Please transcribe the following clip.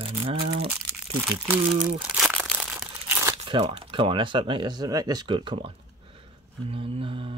Now, come on, come on, let's make this good. Come on. No, no.